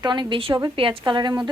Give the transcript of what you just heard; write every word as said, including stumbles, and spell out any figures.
অনেক বেশি হবে পেঁয়াজ কালারের মধ্যে।